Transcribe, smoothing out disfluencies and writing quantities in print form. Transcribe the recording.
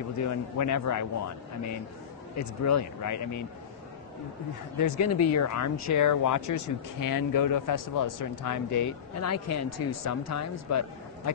People doing whenever I want. I mean, it's brilliant, right? I mean, there's going to be your armchair watchers who can go to a festival at a certain time, date, and I can too sometimes, but I